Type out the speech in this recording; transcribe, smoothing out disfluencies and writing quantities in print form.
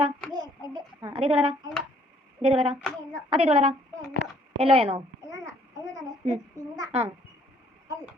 ആ, അതേത് കളറാ? ഇതേത് കളറാ? അതേത് കളറാ? യെല്ലോ ആണോ? ആ.